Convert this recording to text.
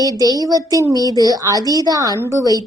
தெய்வத்தின் மீது அதீத அன்பு வைத்து.